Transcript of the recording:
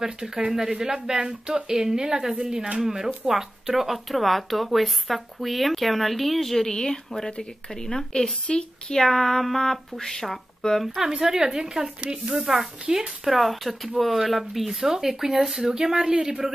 Aperto il calendario dell'avvento e nella casellina numero 4 ho trovato questa qui, che è una lingerie, guardate che carina, e si chiama Push Up. Ah, mi sono arrivati anche altri due pacchi, però c'ho tipo l'avviso e quindi adesso devo chiamarli e riprogrammare.